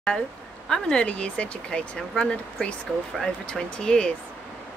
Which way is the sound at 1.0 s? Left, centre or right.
Left.